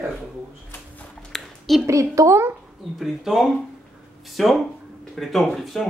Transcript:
И при том. И при том, всем, при том, при всем.